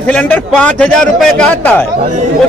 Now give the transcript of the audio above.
Cylinder 5,000 रुपए का आता है। वो।